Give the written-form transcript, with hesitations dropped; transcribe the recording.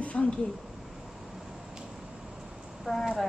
Funky. Bravo.